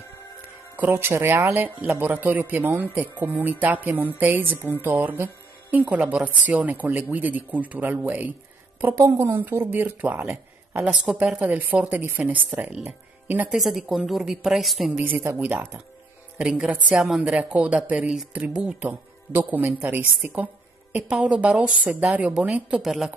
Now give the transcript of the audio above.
Croce Reale, Laboratorio Piemonte e comunitapiemontese.org, in collaborazione con le guide di Cultural Way, propongono un tour virtuale alla scoperta del Forte di Fenestrelle, in attesa di condurvi presto in visita guidata. Ringraziamo Andrea Coda per il tributo documentaristico e Paolo Barosso e Dario Bonetto per la